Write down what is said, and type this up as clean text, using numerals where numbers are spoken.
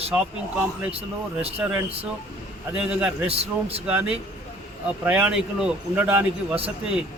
Shopping కాంప్లెక్స్లు, restaurants, అదేవిధంగా rest rooms కానీ, ప్రయాణికులు ఉండడానికి వసతి.